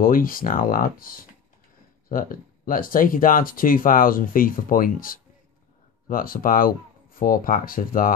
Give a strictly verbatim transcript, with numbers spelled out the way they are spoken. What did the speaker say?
Reus now, lads. So that, let's take it down to two thousand FIFA points. So that's about four packs of that.